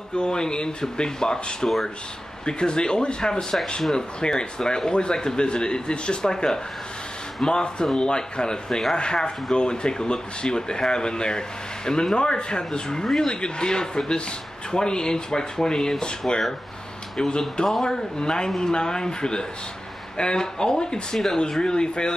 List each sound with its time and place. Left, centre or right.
0.1 s speech: left
13.0 s speech: centre
13.3 s speech: left